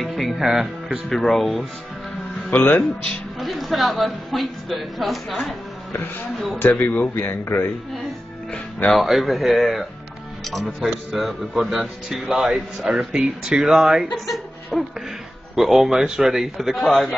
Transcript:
Making her crispy rolls for lunch. I didn't fill out my points book last night. Debbie will be angry. Yes. Now over here on the toaster, we've gone down to 2 lights. I repeat, 2 lights. We're almost ready for the climax.